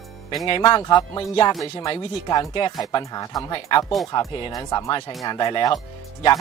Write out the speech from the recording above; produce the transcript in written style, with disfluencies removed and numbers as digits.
เป็นไงบ้างครับ ไม่ยากเลยใช่ไหมวิธีการแก้ไขปัญหาทำให้ Apple CarPlay นั้นสามารถใช้งานได้แล้ว อยาก